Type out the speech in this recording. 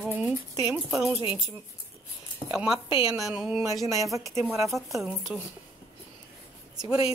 Um tempão, gente. É uma pena, não imaginava que demorava tanto. Segura aí.